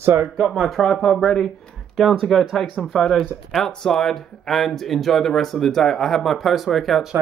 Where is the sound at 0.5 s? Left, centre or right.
Centre.